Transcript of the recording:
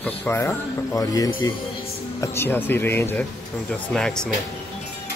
Papaya, और ये इनकी अच्छी खासी रेंज है जो स्नैक्स में।